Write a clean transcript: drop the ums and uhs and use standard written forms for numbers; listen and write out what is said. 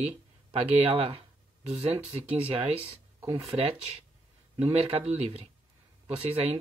Paguei ela R$ 215 com frete no Mercado Livre. Vocês ainda